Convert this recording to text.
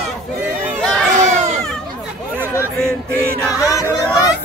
Serpentina.